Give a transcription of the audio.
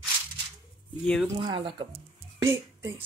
Yeah, we're gonna have like a big thing.